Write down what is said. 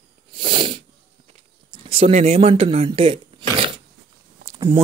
so నేనేమంటున్నా అంటే,